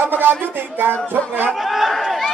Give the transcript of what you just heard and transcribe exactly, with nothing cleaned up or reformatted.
รรมการยุติการชกนะครับ